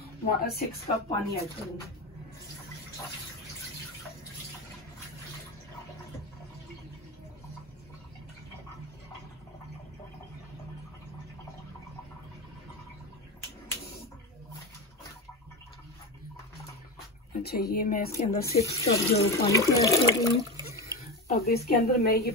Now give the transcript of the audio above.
6 cup पानी add करूँगी। अच्छा, ये मैं इसके अंदर 6 कप जो पानी ऐड कर रही हूँ। अब इसके अंदर मैं ये